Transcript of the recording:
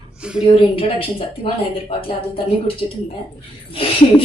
இப்படி ஒரு இன்ட்ரடக்ஷன் சத்தியமாக நான் எதிர்பார்க்கல. அது தண்ணி குடிச்சிட்டு இருந்தேன்.